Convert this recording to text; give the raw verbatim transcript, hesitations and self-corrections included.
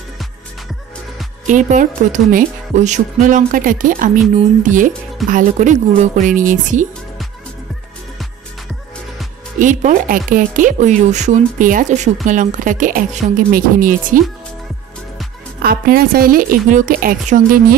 এরপর প্রথমে ওই শুকনো লঙ্কাটাকে আমি নুন দিয়ে ভালো করে গুঁড়ো করে নিয়েছি। এরপর একে একে ওই রসুন, পেঁয়াজ ও শুকনো লঙ্কাটাকে একসঙ্গে মেখে নিয়েছি। আপনারা চাইলে এগুলোকে একসঙ্গে নিয়ে